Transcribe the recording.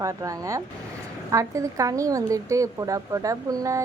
பாடுறாங்க. அடுத்தது கனி வந்துட்டு பொடா பொடா புண்ணா.